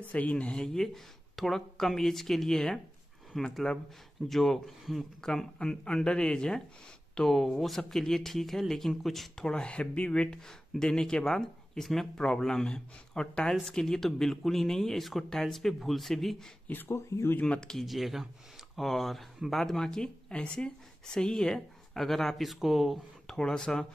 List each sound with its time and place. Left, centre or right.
0.1 s speech: left
0.7 s speech: centre
5.2 s speech: centre
9.4 s speech: centre
16.6 s speech: left
16.9 s speech: left
17.4 s speech: left
17.8 s speech: centre
23.3 s speech: centre